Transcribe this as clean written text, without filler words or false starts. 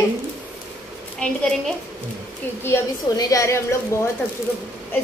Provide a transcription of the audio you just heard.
And करेंगे क्योंकि अभी सोने जा रहे हैं हम लोग, बहुत थक चुके।